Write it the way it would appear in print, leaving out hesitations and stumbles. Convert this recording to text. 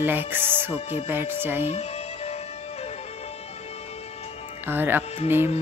Relax होके बैठ जाएं और अपने।